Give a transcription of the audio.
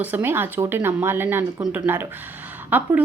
కోసమే ఆ చోటుని అమ్మాలని అనుకుంటున్నారు. అప్పుడు.